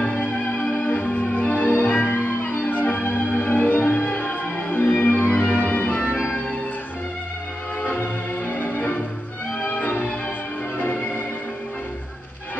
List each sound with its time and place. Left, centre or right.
0.1 s music: left
1.7 s music: left
7.8 s music: left